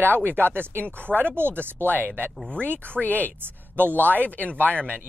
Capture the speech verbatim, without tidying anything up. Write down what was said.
Out, we've got this incredible display that recreates the live environment.